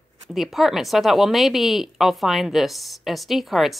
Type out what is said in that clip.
the apartment. So I thought, well, maybe I'll find this SD card.